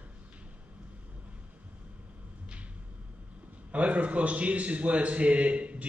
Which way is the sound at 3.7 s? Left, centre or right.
Right.